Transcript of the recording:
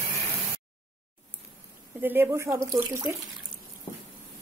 এটা লেবু শরবত করতেছি।